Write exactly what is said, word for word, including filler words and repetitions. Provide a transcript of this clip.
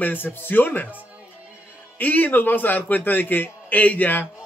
Me decepcionas. Y nos vamos a dar cuenta de que ella